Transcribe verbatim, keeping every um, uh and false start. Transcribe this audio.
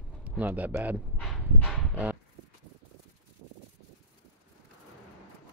Not that bad. Uh,